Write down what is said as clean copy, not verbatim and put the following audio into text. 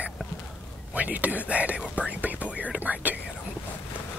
When you do that, it will bring people here to my channel.